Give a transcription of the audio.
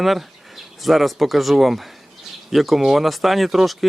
Зараз покажу вам, в якому вона стані трошки.